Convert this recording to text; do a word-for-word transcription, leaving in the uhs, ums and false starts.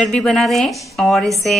भी बना रहे और इसे।